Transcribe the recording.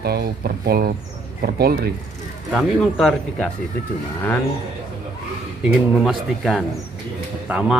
Atau Perpolri? Kami mengklarifikasi itu cuman ingin memastikan pertama.